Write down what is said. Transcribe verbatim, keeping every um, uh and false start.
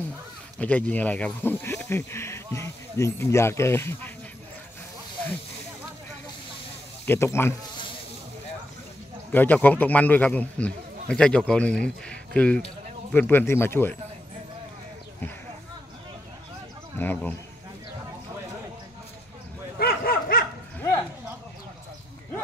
ไม่ใช่ยิงอะไรครับ ยิงกินยาแก้ แก้ตกมัน เกิดเจ้าของตกมันด้วยครับผมไม่ใช่เจ้าของนี่คือเพื่อนๆที่มาช่วย นะครับผม